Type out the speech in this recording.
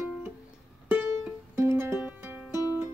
(no speech)